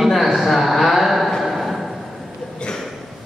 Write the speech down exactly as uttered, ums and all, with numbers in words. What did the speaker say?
Saat.